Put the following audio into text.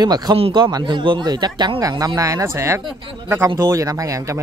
Nếu mà không có Mạnh Thường Quân thì chắc chắn rằng năm nay nó không thua gì năm 2020.